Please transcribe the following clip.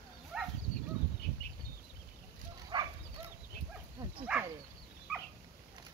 它很自在的。